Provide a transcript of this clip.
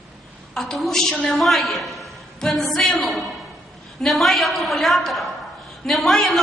А тому, що немає бензину, немає акумулятора, немає.